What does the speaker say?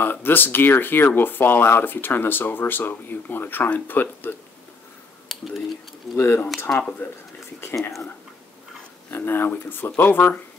This gear here will fall out if you turn this over, so you want to try and put the lid on top of it if you can. And now we can flip over.